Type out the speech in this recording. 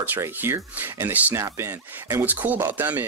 Right here, and they snap in. And what's cool about them